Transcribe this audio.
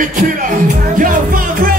Killer. Yo, Five.